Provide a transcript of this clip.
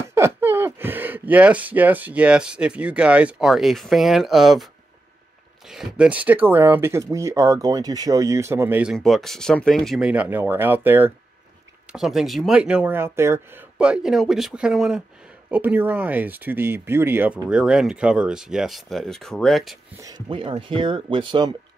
Yes, yes, yes. If you guys are a fan of, then stick around because we are going to show you some amazing books. Some things you may not know are out there. Some things you might know are out there. But, you know, we just kind of want to open your eyes to the beauty of rear end covers. Yes, that is correct. We are here with some